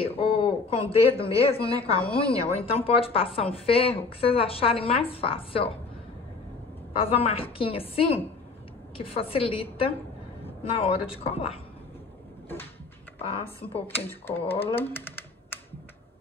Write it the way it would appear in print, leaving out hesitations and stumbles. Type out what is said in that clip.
Ou com o dedo mesmo, né, com a unha, ou então pode passar um ferro, que vocês acharem mais fácil, ó. Faz uma marquinha assim, que facilita na hora de colar. Passa um pouquinho de cola.